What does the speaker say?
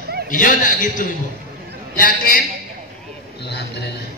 Iyo dak gitu, Ibu? Yakin? Alhamdulillah.